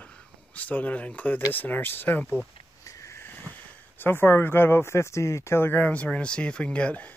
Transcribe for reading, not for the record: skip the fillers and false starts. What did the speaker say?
Still going to include this in our sample. So far we've got about 50 kilograms. We're going to see if we can get